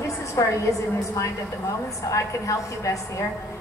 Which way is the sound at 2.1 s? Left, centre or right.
Left.